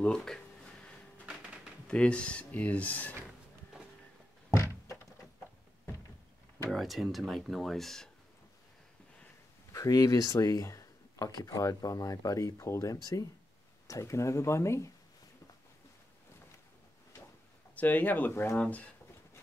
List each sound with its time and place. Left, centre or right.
0.0 s a sound: centre
1.4 s a sound: centre
1.9 s speech: centre
4.5 s thunk: left
6.7 s speech: centre
9.7 s speech: left
17.7 s speech: left